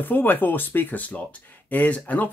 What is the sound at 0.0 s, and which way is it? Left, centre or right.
Speech, left.